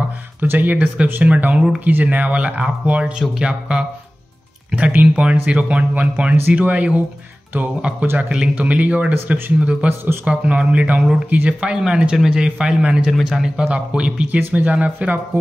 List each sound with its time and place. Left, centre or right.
0.4 s speech: right
1.9 s a man's voice: right
8.3 s speech: centre
11.6 s a man's voice: centre
13.7 s speech: centre